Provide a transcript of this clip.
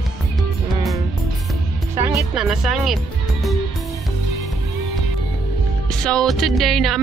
Sangit na, nasangit. So today na.